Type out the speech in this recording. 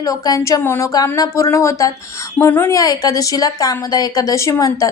लोकांच्या मनोकामना पूर्ण होतात, म्हणून या एकादशीला कामदा एकादशी म्हणतात.